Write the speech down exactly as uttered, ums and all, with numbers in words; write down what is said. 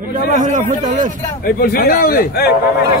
Abajo la fortaleza. Ey, policía. Ey,